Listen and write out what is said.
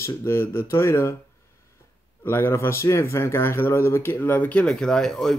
די תורה, לייג ארויף א שבועה פאר אים כי היכי דלא בכוליה, כדי אויב.